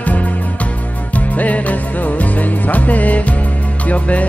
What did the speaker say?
Se resto senza te, ti ho.